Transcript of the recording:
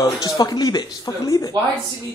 Just fucking leave it. Just fucking leave it. Why does it need